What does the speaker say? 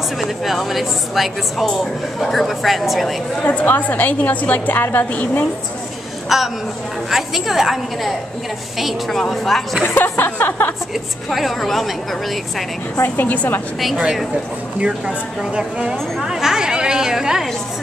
Also in the film, and it's like this whole group of friends, really. That's awesome. Anything else you'd like to add about the evening? I think that I'm gonna faint from all the flashes. So it's quite overwhelming, but really exciting. All right, thank you so much. Thank you. NewYorkGossipGirl.com. Hi, how are you? Good.